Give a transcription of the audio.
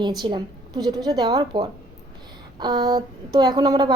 নিয়েছিলাম পুজো টুজো দেওয়ার পর। তো এখন আমরা।